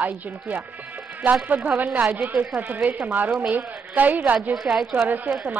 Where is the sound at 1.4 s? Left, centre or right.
Right.